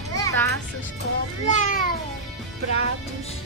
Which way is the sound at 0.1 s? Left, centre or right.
Centre.